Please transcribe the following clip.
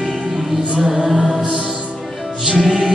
Jesus.